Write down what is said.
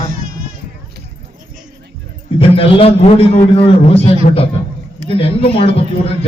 ಇದನ್ನೆಲ್ಲ ನೋಡಿ ನೋಡಿ ನೋಡಿ ರೋಷ ಆಗ್ಬಿಟ್ಟತ. ಇದನ್ನ ಹೆಂಗ ಮಾಡ್ಬೇಕು ಇವ್ರನ್ನ?